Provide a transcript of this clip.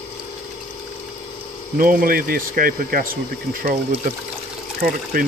Normally the escape of gas would be controlled with the product being